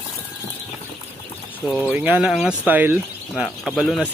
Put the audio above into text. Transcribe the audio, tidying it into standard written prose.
So ingana ang style na kabalo na.